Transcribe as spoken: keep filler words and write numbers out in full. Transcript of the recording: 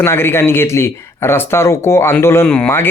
नागरिकांनी घेतली. रस्ता रोको आंदोलन मागे.